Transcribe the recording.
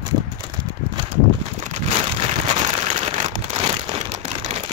(no speech)